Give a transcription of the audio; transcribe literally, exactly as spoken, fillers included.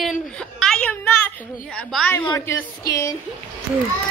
I am not. Yeah, bye, Marcus Skin.